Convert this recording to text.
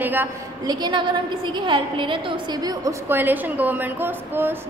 लेगा। लेकिन अगर हम किसी की हेल्प ले रहे हैं तो उससे भी उस कोएलिशन गवर्नमेंट को उसको।